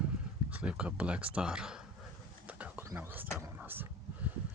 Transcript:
Сливка Black Star. Така коренева система у нас.